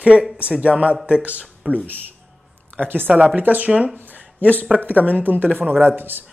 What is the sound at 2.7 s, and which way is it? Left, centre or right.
Speech, right.